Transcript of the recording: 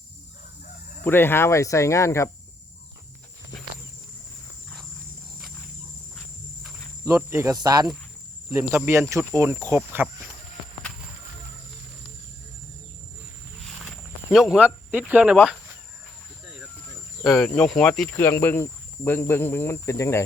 ผู้ใดหาไว้ใส่งานครับ รถเอกสาร เล่มทะเบียนชุดโอนครบครับ ยกหัวติดเครื่องได้ปะ เออยกหัวติดเครื่องเบิงเบิงเบิงเบิงมันเป็นยังไง